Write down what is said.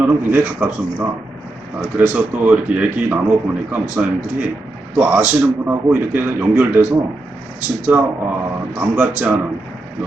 굉장히 가깝습니다. 그래서 또 이렇게 얘기 나눠 보니까 목사님들이 또 아시는 분하고 이렇게 연결돼서 진짜 남 같지 않은.